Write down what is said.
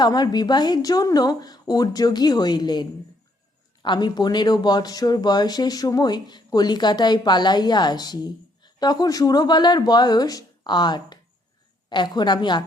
আমার বিবাহের জন্য উদ্যোগী হইলেন। আমি 15 বৎসর বয়সের সময় কলিকাতায় পালাইয়া আসি। তখন সুরবালার বয়স 8। এখন আমি